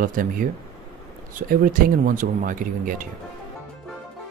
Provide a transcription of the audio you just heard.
Of them here. So everything in one supermarket you can get here.